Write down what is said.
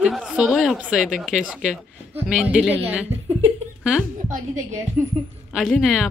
Solo yapsaydın keşke. Mendilinle. Ha? Ali de geldi. Ali ne yaptı?